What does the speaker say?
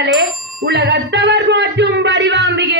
உலகத்தவர் போற்றும் வடிவாம்பிகை.